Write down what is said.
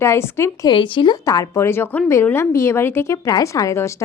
Ice cream খেয়েছিল। তারপরে যখন বেরোলাম বিয়ে বাড়ি থেকে প্রায় 10:30।